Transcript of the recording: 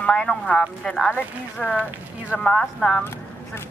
Meinung haben, denn alle diese Maßnahmen sind